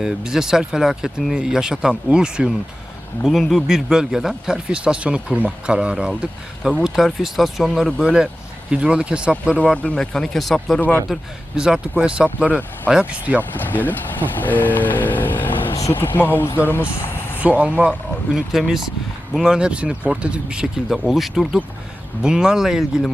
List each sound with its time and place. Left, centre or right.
0.0 s speech: centre
8.0 s speech: centre
9.6 s speech: centre
10.8 s speech: left
11.5 s speech: centre
12.5 s speech: centre
12.9 s speech: centre
13.5 s speech: left
14.4 s vehicle: left
15.9 s speech: left
17.3 s speech: centre
18.3 s speech: centre
20.9 s speech: centre